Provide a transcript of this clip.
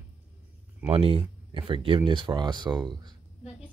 Money, and forgiveness for our souls.